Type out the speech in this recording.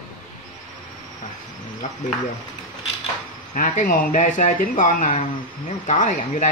Rồi, mình lắp pin vô. Cái nguồn DC 9V là nếu có thì gặn vô đây.